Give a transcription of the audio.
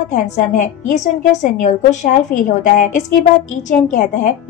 Handsome है। ये सुनकर सन्योल को शाय फील होता है। इसके बाद ई चैन कहता है,